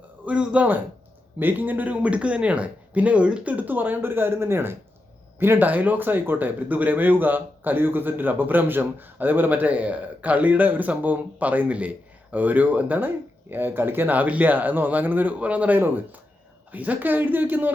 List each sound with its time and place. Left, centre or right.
0.3 s speech: centre